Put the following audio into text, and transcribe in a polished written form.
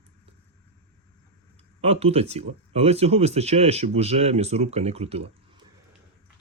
А тут ціла. Але цього вистачає, щоб уже м'ясорубка не крутила.